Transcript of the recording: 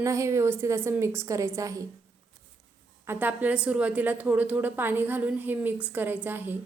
पुन्हा हे व्यवस्थित असं मिक्स करायचं आहे. आता आपल्याला सुरुवातीला थोडं थोडं पाणी घालून हे मिक्स करायचं आहे.